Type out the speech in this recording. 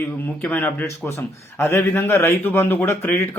ముఖ్యమైన అప్డేట్స్ కోసం. అదేవిధంగా రైతు బంధు కూడా క్రెడిట్.